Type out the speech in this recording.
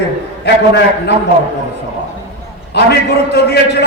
এখন 1 নম্বর পৌরসভা। আমি গুরুত্ব দিয়েছিলাম।